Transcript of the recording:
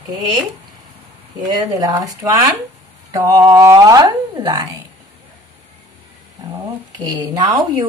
Okay, here the last one, tall line. Okay, now you